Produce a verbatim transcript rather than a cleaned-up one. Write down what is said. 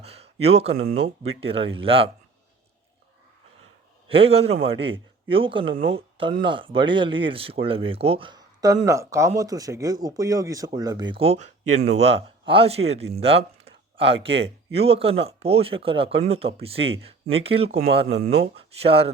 ಯುವಕನನ್ನು ಬಿಟ್ಟಿರಲಿಲ್ಲ. ಹೇಗಾದರೂ ಮಾಡಿ ಯುವಕನನ್ನು ತನ್ನ ಬಳಿಯಲ್ಲಿ ಇರಿಸಿಕೊಳ್ಳಬೇಕು, ತನ್ನ ಕಾಮತೃಷೆಗೆ ಉಪಯೋಗಿಸಿಕೊಳ್ಳಬೇಕು ಎನ್ನುವ ಆಶಯದಿಂದ ಆಕೆ ಯುವಕನ ಪೋಷಕರ ಕಣ್ಣು ತಪ್ಪಿಸಿ ನಿಖಿಲ್ ಕುಮಾರ್ನನ್ನು ಶಾರದಾ.